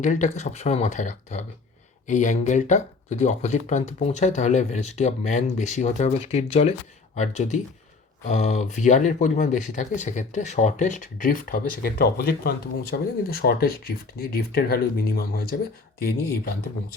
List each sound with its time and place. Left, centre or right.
0.0 s speech: left